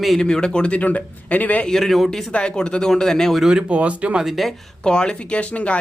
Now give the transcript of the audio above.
ഇവിടെ കൊടുത്തിട്ടുണ്ട്. എനിവേ, ഈ ഒരു നോട്ടീസ് താഴെ കൊടുത്തത് കൊണ്ട് തന്നെ ഓരോരു പോസ്റ്റും അതിന്റെ ക്വാളിഫിക്കേഷനും.